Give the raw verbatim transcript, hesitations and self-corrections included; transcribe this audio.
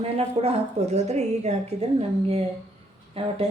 ಆಮೇಲೆ ಕೂಡ ಹಾಕ್ಬೋದು, ಆದರೆ ಈಗ ಹಾಕಿದರೆ ನಮಗೆ.